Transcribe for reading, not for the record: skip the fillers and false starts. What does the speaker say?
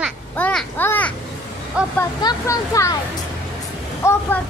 Vamos lá, vamos lá. Opa, Franchise. Opa.